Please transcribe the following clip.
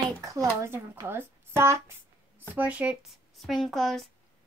My clothes, different clothes, socks, sports shirts, spring clothes.